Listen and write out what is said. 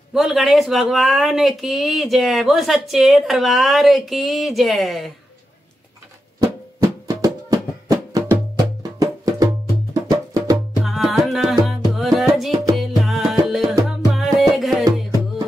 बोल गणेश भगवान की जय, बोल सच्चे दरबार की जय। आना गौरा जी के लाल हमारे घर।